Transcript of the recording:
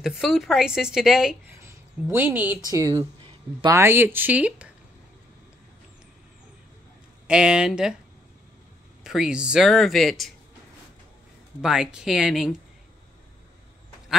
The food prices today, we need to buy it cheap and preserve it by canning.